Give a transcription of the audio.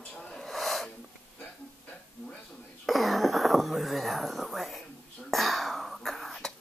And I'll move it out of the way. Oh, God.